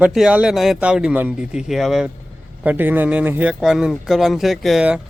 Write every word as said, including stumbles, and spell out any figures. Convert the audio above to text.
ભઠ્ઠી હાલે ને અહીંયા તાવડી માંડી દીધી છે. હવે ભઠ્ઠીને ને એને હેકવાનું કરવાનું છે કે.